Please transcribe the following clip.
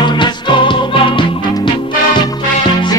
Una escoba.